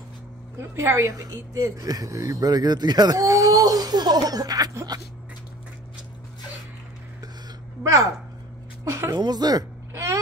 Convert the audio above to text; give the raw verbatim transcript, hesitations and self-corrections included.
Let me hurry up and eat this. You better get it together. Ooh. Bro. You're almost there.